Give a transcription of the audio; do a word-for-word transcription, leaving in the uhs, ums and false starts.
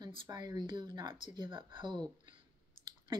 Inspire you not to give up hope.